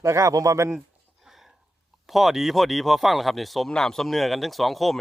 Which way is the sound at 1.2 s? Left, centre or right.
Centre.